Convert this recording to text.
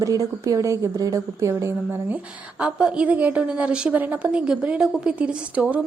ഗബ്രിയുടെ കുപ്പി എവിടെ, ഗബ്രിയുടെ കുപ്പി എവിടെ എന്നും പറഞ്ഞ്. അപ്പോൾ ഇത് കേട്ടോണ്ടിരുന്ന ഋഷി പറയുന്നത്, അപ്പം നീ ഗബ്രിയുടെ കുപ്പി തിരിച്ച് സ്റ്റോർ.